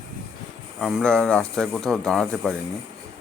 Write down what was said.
আমরা রাস্তায় কোথাও দাঁড়াতে পারিনি।